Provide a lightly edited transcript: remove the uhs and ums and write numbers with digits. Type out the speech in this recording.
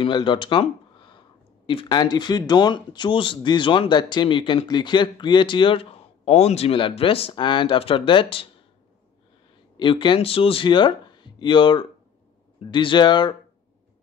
gmail.com. If you don't choose this one, that time you can click here create your own Gmail address, and after that you can choose here your desired.